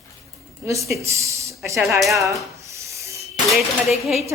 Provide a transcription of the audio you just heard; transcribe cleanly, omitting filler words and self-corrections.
नुसतीच अशा लाह्या प्लेटमध्ये घ्यायच्या.